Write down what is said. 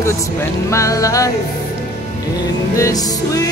Could spend my life in this sweet.